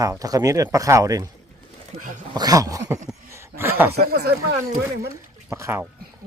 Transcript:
าวถ้าขมิ้นเอิ้นปลาขาวเด้นี่ ปลาขาว ส่งมาใส่ป้านี่ไว้นี่มัน ปลาขาว